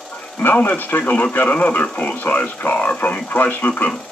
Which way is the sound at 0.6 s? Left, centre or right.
Left.